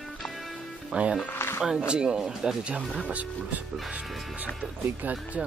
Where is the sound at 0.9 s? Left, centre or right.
Right.